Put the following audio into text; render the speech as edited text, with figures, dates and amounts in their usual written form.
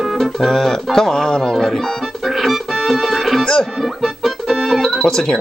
Come on already. What's in here?